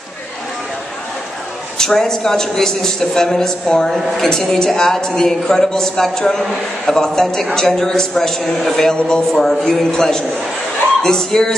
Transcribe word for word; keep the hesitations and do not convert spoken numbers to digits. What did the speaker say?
Trans contributions to feminist porn continue to add to the incredible spectrum of authentic gender expression available for our viewing pleasure. This year's